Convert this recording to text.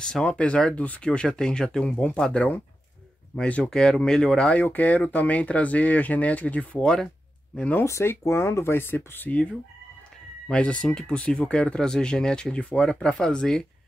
Apesar dos que eu já tenho, já ter um bom padrão, mas eu quero melhorar e eu quero também trazer a genética de fora, né? Não sei quando vai ser possível, mas assim que possível eu quero trazer genética de fora para fazer.